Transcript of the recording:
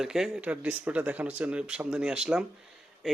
এটার ডিসপ্লেটা দেখানোর জন্য সামনে নিয়ে আসলাম।